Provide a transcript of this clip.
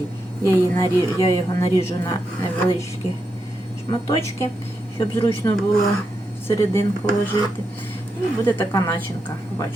Я його наріжу на невеличкі шматочки, щоб зручно було серединку ложити. І буде така начинка. Побачите.